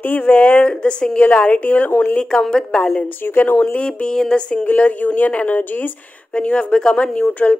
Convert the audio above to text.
Where the singularity will only come with balance. You can only be in the singular union energies when you have become a neutral.